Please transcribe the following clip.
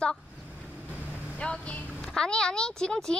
여기. 아니, 지금.